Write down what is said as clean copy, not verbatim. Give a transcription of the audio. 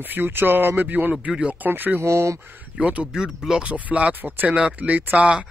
Future, maybe you want to build your country home, you want to build blocks of flat for tenant later.